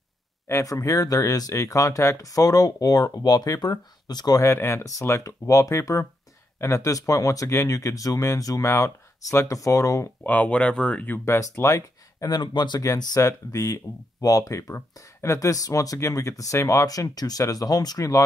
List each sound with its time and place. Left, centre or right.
0.5 s speech: left
1.5 s speech: left
4.4 s speech: left
8.6 s speech: left
10.2 s speech: left
11.2 s speech: left
12.4 s speech: left
12.8 s speech: left